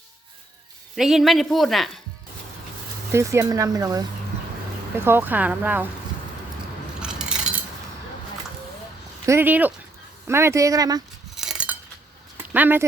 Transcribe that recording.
ได้ยินไหมที่พูดน่ะ ถือเสียมมานำพี่น้องเอ้ย ไปขอข่านำลาว ถือดีๆ ลูก มาแม่ถือเองก็ได้มา มาแม่ถือ